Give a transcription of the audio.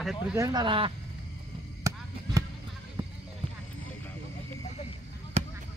Hat-trick ហ្នឹងណា។